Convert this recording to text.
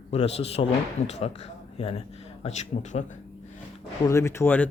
Burası salon mutfak. Yani açık mutfak. Burada bir tuvalet.